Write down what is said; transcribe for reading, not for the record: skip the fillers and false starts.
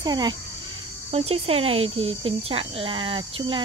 Xe này. Vâng, chiếc xe này thì tình trạng là Trung Lan.